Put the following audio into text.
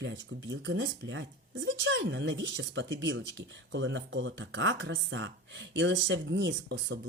Сплячку білки не сплять. Звичайно, навіщо спати білочки, коли навколо така краса? І лише в дні з особливим.